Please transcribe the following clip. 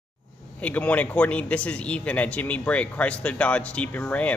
Hey, good morning, Courtney. This is Ethan at Jimmy Britt, Chrysler Dodge Jeep and Ram.